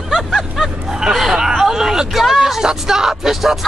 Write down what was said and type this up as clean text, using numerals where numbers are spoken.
Oh mein Gott! Wir stürzen ab! Wir stürzen